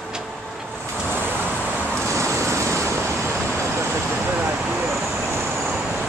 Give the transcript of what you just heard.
That's a good idea.